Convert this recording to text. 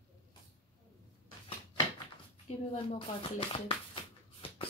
Give me one more card, collective.